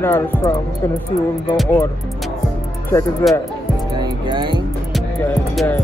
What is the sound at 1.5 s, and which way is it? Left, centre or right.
Speech, centre.